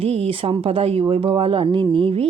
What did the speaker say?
ఈ సంపద, ఈ వైభవాలు అన్నీ నీవి.